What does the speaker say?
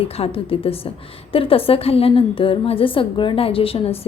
खात होते तसं. तर तसं खाल्ल्यानंतर माझं सगळं डायजेशन असेल.